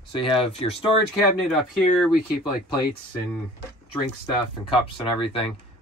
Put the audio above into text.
So you have your storage cabinet up here. We keep like plates and drink stuff and cups and everything.